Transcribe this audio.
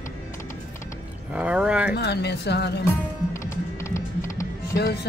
All right. Come on, Miss Autumn. Show some.